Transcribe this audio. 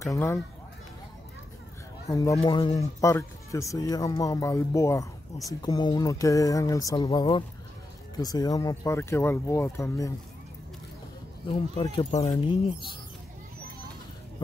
Canal. Andamos en un parque que se llama Balboa, así como uno que hay en El Salvador, que se llama Parque Balboa también. Es un parque para niños.